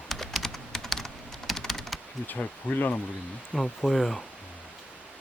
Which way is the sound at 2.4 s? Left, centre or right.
Left.